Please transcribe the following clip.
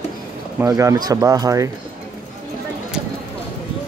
Mga gamit sa bahay.